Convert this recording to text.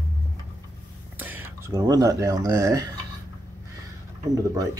So I'm going to run that down there, under the brake.